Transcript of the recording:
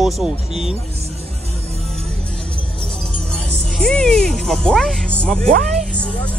So clean. Sheesh, my boy, my boy.